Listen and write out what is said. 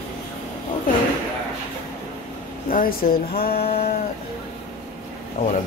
Okay. Nice and hot. I want to